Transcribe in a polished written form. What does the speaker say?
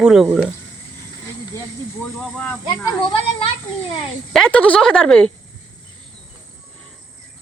বুড়ো বুড়ো। একটা মোবাইলের লাইট নিয়ে আয়। এই তোকে জোহে দাঁড়বে।